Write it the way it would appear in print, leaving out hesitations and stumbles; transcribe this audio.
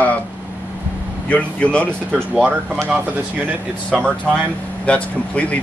You'll notice that there's water coming off of this unit. It's summertime. That's completely